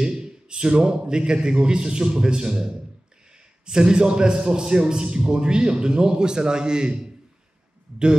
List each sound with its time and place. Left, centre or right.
0.0 s a man's voice: right